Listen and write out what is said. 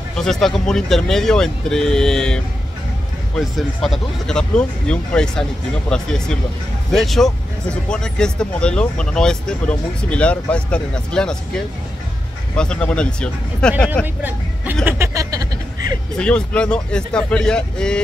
Entonces está como un intermedio entre pues el Patatús, el Cataplum y un Crazy Sanity, ¿no? Por así decirlo. De hecho, se supone que este modelo, bueno, no este, pero muy similar, va a estar en Aztlán, así que va a ser una buena edición. Espérenlo muy pronto. Y seguimos explorando esta feria.